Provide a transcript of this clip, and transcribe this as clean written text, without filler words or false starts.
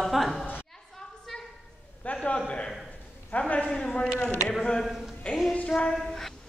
Fun. Yes, officer? That dog there. Haven't I seen him running around the neighborhood? Ain't he a stray?